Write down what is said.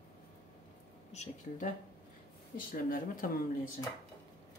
Bu şekilde işlemlerimi tamamlayacağım.